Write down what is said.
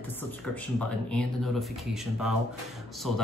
The subscription button and the notification bell so that